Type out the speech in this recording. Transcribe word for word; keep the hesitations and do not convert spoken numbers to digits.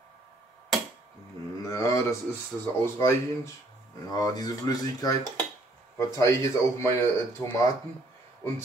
Ja, das ist, das ist ausreichend. Ja, diese Flüssigkeit verteile ich jetzt auf meine äh, Tomaten. Und